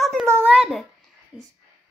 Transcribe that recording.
The lead.